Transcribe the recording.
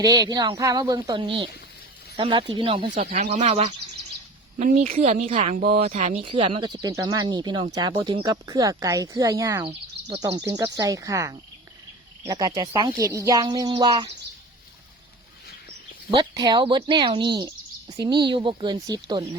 เด้พี่น้องพามาเบิ่งต้นนี้ สำหรับที่พี่น้องเพิ่นสอบถามเขามาว่า มันมีเครือมีขางบอถ้ามีเครือมันก็จะเป็นประมาณนี้พี่น้องจ้าบ่ถึงกับเครือไก่เครือยาวบ่ต้องถึงกับใส่ขาง แล้วก็จะสังเกตอีกอย่างหนึ่งว่า เบิดแถวเบิดแนวนี่สิมีอยู่บ่เกิน10ต้น